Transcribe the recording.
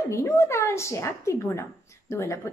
විනෝදාංශයක් තිබුණා. දුවල.